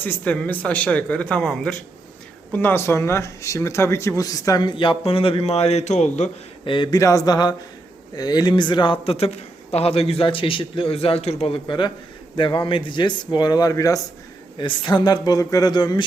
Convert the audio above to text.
Sistemimiz aşağı yukarı tamamdır. Bundan sonra şimdi tabii ki bu sistem yapmanın da bir maliyeti oldu. Biraz daha elimizi rahatlatıp daha da güzel çeşitli özel tür balıklara devam edeceğiz. Bu aralar biraz standart balıklara dönmüş.